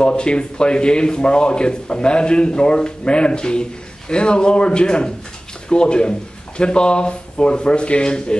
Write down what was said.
Teams play a game tomorrow against Imagine North Manatee in the lower gym, school gym. Tip-off for the first game